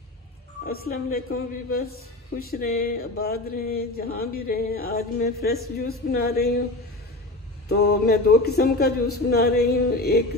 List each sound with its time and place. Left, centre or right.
0.7 s a woman's voice: left
7.6 s a woman's voice: left